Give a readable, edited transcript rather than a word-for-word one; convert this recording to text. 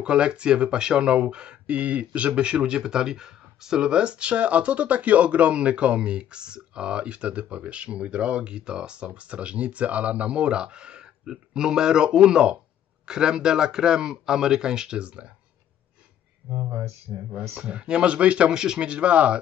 Kolekcję wypasioną i żeby się ludzie pytali: Sylwestrze, a co to taki ogromny komiks? A i wtedy powiesz: mój drogi, to są Strażnicy Alana Moore'a. Numero uno. Creme de la creme amerykańszczyzny. No właśnie, właśnie. Nie masz wyjścia, musisz mieć dwa.